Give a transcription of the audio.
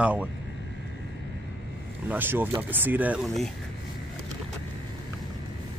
Hour. I'm not sure if y'all can see that. Let me.